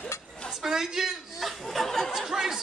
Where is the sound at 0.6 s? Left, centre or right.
Centre.